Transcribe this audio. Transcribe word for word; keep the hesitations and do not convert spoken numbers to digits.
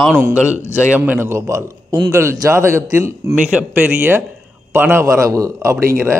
நான் உங்கள் ஜெயம் வேணுகோபால். உங்கள் ஜாதகத்தில் மிகப்பெரிய பண வரவு அப்படிங்கிற.